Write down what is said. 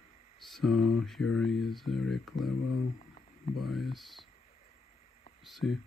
So here is a rec level bias. See.